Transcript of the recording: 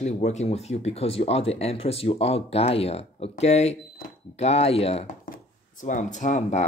Working with you because you are the Empress, you are Gaia, okay? Gaia. That's what I'm talking about.